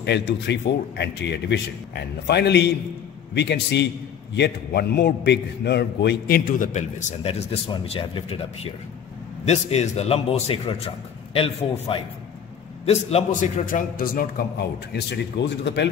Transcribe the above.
L234 anterior division. And finally, we can see yet one more big nerve going into the pelvis, and that is this one which I have lifted up here. This is the lumbosacral trunk, L4-5. This lumbosacral trunk does not come out. Instead, it goes into the pelvis.